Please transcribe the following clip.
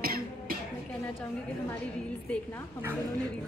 मैं कहना चाहूँगी कि हमारी रील्स देखना, हम दोनों ने रील्स।